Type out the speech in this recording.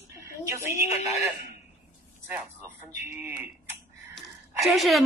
就是一个男人这样子分居，就是。